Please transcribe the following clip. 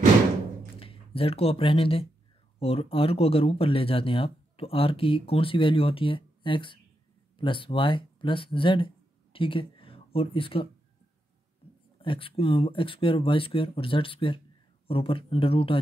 Z को आप रहने दें और आर को अगर ऊपर ले जाते हैं आप तो आर की कौन सी वैल्यू होती है, x plus y plus z, ठीक है। और इसका x square Y square और जेड स्क्वायर और ऊपर अंडर रूट आ।